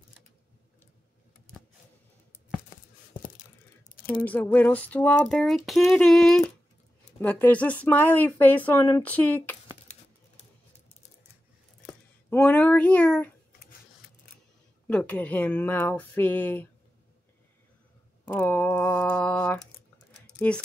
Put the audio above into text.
Him's a little strawberry kitty. Look, there's a smiley face on him cheek. One over here. Look at him, Malfy. Oh, he's